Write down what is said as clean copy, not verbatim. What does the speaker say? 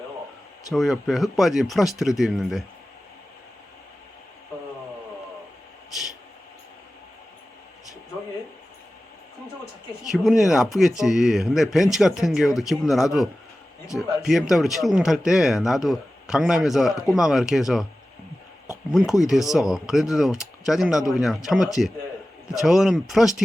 저 옆에 흙받이 플라스틱으로 되어 있는데. 저기 흔적을 찾기 기분이 나쁘겠지. 근데 벤츠 같은 경우도 기분도 나도 BMW 750 탈 때 나도 강남에서 꼬마가 이렇게 해서 문콕이 됐어. 그래도 짜증나도 그냥 참았지. 저는 플라스틱.